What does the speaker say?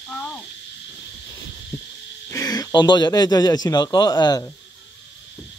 Ông tôi giờ đây cho vậy xin nó có.